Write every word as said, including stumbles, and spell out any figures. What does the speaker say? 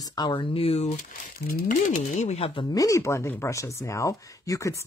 Our new mini, we have the mini blending brushes now. You could